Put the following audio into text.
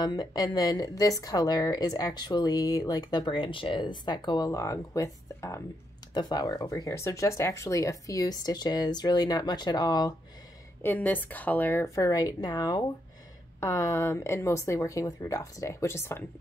And then this color is actually like the branches that go along with the flower over here. So just actually a few stitches, really not much at all in this color for right now. And mostly working with Rudolph today, which is fun.